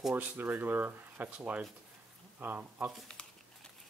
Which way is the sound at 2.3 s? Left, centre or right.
Right.